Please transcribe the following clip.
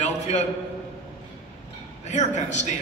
Philadelphia. The hair kind of stands.